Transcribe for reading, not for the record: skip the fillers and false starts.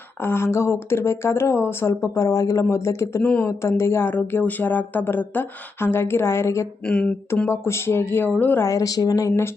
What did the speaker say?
ಹಂಗೆ ಹೋಗ್ತಿರ್ಬೇಕಾದ್ರೆ ಸ್ವಲ್ಪ ಪರವಾಗಿಲ್ಲ, ಮೊದ್ಲಕ್ಕಿಂತನೂ ತಂದೆಗೆ ಆರೋಗ್ಯ ಹುಷಾರಾಗ್ತಾ ಬರುತ್ತೆ. ಹಾಗಾಗಿ ರಾಯರಿಗೆ ತುಂಬ ಖುಷಿಯಾಗಿ ಅವಳು ರಾಯರ ಸೇವೆನ ಇನ್ನಷ್ಟು.